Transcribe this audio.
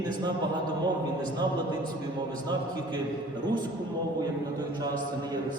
Не знав багато мов, він не знав латинської мови, знав тільки руську мову, як на той час, це не є.